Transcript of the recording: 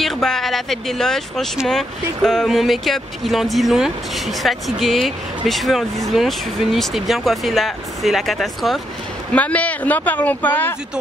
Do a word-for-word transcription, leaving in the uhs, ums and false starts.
Bah, à la fête des loges, franchement, euh, mon make-up il en dit long, je suis fatiguée, mes cheveux en disent long, je suis venue, j'étais bien coiffée, là, c'est la catastrophe. Ma mère, n'en parlons pas.